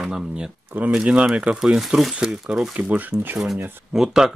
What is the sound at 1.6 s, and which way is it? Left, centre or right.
Speech, centre.